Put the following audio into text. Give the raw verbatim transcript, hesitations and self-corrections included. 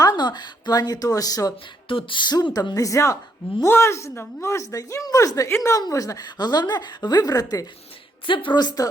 В плані того, що тут шум, там нельзя. Можна, можна, їм можна і нам можна. Головне вибрати. Це просто.